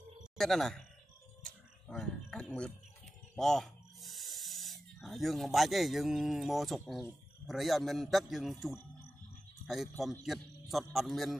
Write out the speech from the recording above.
ទៀតណាកាច់មើលបោះយើងមិនបាច់ទេយើងមកស្រុកព្រៃអត់មានទឹកយើងជូតហើយធម្មជាតិសុទ្ធអត់មាន។